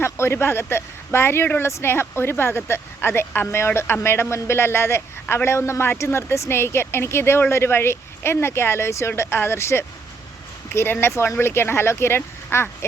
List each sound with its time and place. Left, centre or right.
0.0 s speech: left